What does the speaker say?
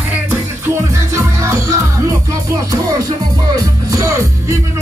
Had niggas calling. Look, I bust words and my words I'm disturbed. Even though